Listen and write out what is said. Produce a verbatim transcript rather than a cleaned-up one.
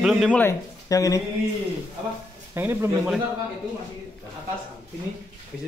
Belum dimulai yang ini. Ini apa? Yang ini belum dimulai. Bentar, Pak, itu masih atas ini.